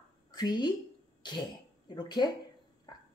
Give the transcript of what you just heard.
귀, 개 이렇게.